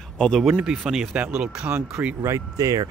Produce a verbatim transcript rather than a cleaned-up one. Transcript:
Although, wouldn't it be funny if that little concrete right there